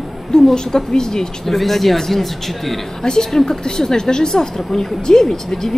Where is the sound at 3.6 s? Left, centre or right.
Left.